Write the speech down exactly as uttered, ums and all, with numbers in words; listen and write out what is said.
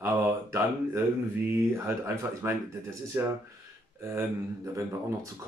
Aber dann irgendwie halt einfach, ich meine, das ist ja, ähm, da werden wir auch noch zu kommen.